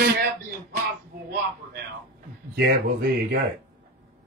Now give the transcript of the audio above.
We have the Impossible Whopper now. Yeah, well, there you go.